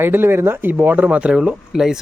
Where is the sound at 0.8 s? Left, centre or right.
Right.